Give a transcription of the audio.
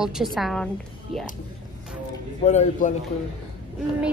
Ultrasound. Yeah. When are you planning to? Maybe.